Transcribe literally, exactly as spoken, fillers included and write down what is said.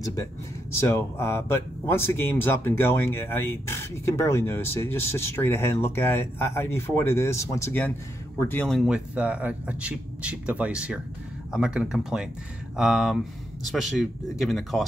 A bit. So, uh, but once the game's up and going, I you can barely notice it. You just sit straight ahead and look at it. I, I mean, for what it is, once again, we're dealing with uh, a, a cheap, cheap device here. I'm not gonna complain, um, especially given the cost.